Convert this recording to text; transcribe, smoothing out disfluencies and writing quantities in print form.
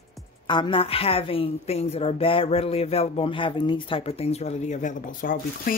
I'm not having things that are bad readily available. I'm having these type of things readily available. So I'll be cleaning.